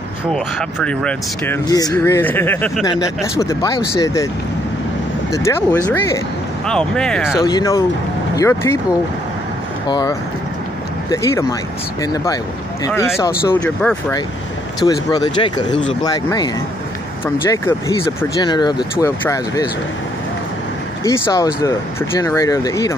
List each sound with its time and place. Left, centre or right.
0.3 s speech: centre
5.3 s speech: centre
7.4 s speech: centre
9.8 s speech: centre
14.9 s speech: centre
17.5 s speech: centre
21.0 s speech: centre